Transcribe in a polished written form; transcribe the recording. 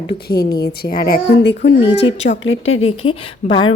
খেয়ে নিয়েছে। আর এখন দেখুন নিজের চকলেটটা রেখে বার।